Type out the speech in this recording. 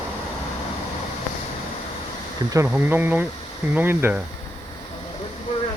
김천 흥농인데.